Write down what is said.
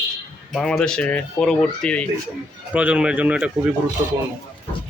বাংলাদেশে পরবর্তী প্রজন্মের জন্য এটা খুবই গুরুত্বপূর্ণ।